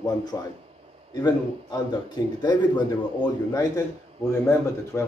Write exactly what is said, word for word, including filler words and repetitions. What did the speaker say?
One tribe. Even under King David, when they were all united, we remember the twelve.